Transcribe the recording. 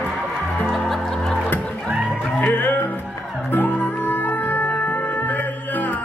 Yeah.